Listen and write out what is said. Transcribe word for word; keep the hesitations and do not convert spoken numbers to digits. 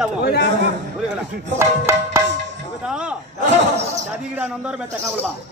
ଭୁଲିଗଲା। ଏବେ ତ ଦାଦିଗିଡ଼ା ନନ୍ଦର ବେଟା କାଁ ବୋଲବା?